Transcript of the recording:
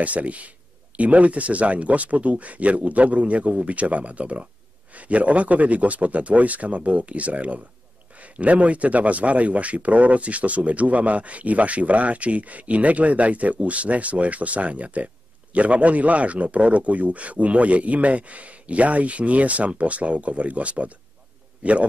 Veselih. I molite se zanj Gospodu, jer u dobru njegovu bit će vama dobro. Jer ovako veli Gospod nad vojskama, Bog Izraelov. Nemojte da vas varaju vaši proroci što su među vama i vaši vrači i ne gledajte u sne svoje što sanjate. Jer vam oni lažno prorokuju u moje ime, ja ih nijesam poslao, govori Gospod. Jer